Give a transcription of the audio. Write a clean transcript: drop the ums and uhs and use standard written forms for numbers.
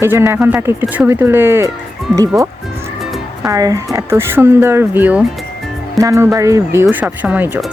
এই জন্য এখন তাকে একটু ছবি তুলে দিব। আর এত সুন্দর ভিউ, নানুর বাড়ির ভিউ সবসময় জোস।